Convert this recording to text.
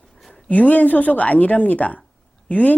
유엔 소속 아니랍니다. 유엔.